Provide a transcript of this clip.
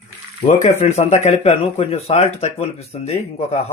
Okay friends, అంతా కలిపాను. కొంచెం సాల్ట్ తక్కువ అనిపిస్తుంది. ఇంకొక